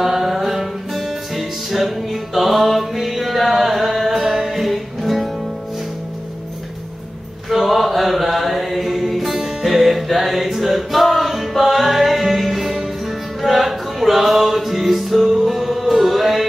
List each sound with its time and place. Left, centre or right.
0.0 s music: centre
4.4 s music: centre
4.6 s music: centre
7.4 s music: centre
12.6 s music: centre
13.4 s music: centre